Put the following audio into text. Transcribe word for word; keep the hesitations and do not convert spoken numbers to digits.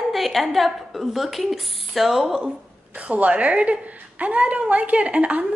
They end up looking so cluttered and I don't like it. And I'm